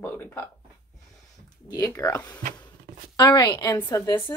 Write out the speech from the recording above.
Booty pop. Yeah, girl. All right, and so this